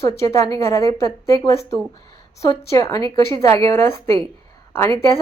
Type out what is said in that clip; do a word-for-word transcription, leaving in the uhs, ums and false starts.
स्वच्छता आणि घरातील प्रत्येक वस्तू स्वच्छ आणि कशी जागेवर असते आणि त्या.